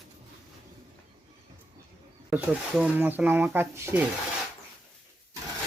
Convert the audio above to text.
সত্য মশলা মাখাচ্ছে।